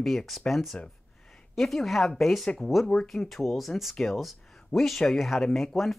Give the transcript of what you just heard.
Be expensive. If you have basic woodworking tools and skills, we show you how to make one.